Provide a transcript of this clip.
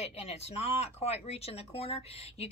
And it's not quite reaching the corner, you